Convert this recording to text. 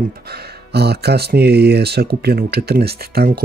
A kasnije je sakupljena u 14 tankova.